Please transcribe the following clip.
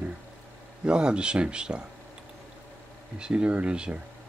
They all have the same stuff. You see, there it is there.